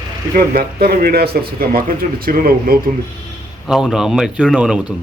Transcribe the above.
ఇక్కడ నర్తన వీణా సరస్వతి మకం చూడండి, చిరునవ్వు నవ్వుతుంది. అవును, అమ్మాయి చిరునవ్వు నవ్వుతుంది.